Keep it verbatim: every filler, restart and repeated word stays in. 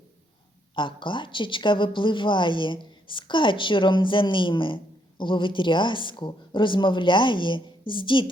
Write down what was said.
А качечка випливає з качуром за ними, ловить ряску, розмовляє з дітками.